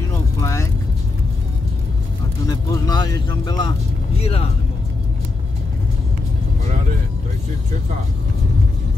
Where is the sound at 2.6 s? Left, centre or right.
Centre.